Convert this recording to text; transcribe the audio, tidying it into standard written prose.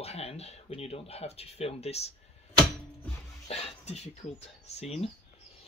Hand when you don't have to film this difficult scene.